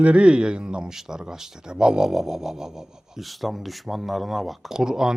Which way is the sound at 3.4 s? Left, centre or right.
Centre.